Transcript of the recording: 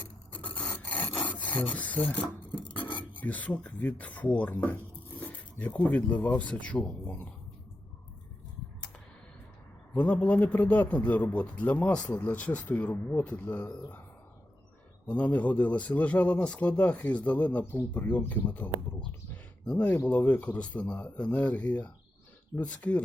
Це все пісок від форми, в яку відливався чугун. Вона була непридатна для роботи, для масла, для чистої роботи, вона не годилася. Лежала на складах і здали на пункт прийомки металобрухту. На неї була використана енергія, людський.